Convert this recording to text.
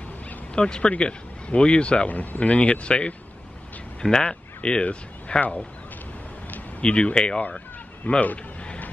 That looks pretty good. We'll use that one. And then you hit save. And that is how you do AR mode.